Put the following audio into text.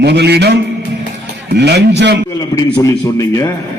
முதலிடம் லஞ்சம் அப்படின்னு சொல்லி சொன்னீங்க.